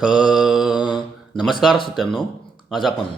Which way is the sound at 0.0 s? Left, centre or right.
Centre.